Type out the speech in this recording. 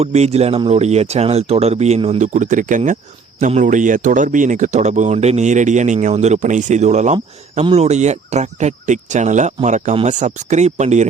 பேஜில் நம்மளுடைய சேனல் தொடர்பு எண் வந்து கொடுத்துருக்கேங்க. நம்மளுடைய தொடர்பு எண்ணுக்கு தொடர்பு கொண்டு நேரடியாக நீங்கள் வந்து விற்பனை செய்து கொள்ளலாம். நம்மளுடைய டிராக்டர் டெக் சேனலை மறக்காமல் சப்ஸ்கிரைப் பண்ணிடுங்க.